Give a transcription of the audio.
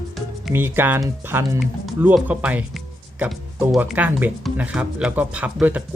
มีการพันรวบเข้าไป กับตัวก้านเบ็ดนะครับ แล้วก็พับด้วยตะกั่ว